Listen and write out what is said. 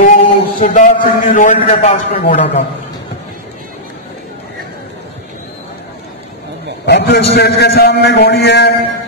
वो सिद्धार्थ सिंह जी रोहित के पास में घोड़ा था। अब जो स्टेज के सामने घोड़ी है।